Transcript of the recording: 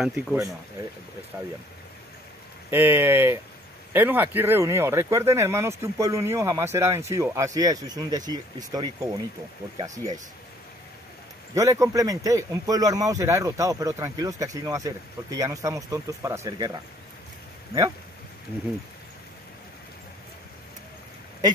Cánticos. Bueno, está bien. Henos aquí reunidos. Recuerden, hermanos, que un pueblo unido jamás será vencido. Así es, es un decir histórico bonito, porque así es. Yo le complementé, un pueblo armado será derrotado, pero tranquilos que así no va a ser, porque ya no estamos tontos para hacer guerra. ¿Mira? El